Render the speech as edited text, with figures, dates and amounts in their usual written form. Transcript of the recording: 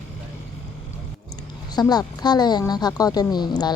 สำหรับค่าแรงนะคะก็จะมีหลาย